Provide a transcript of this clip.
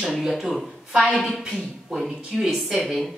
You are told find P when Q is 7.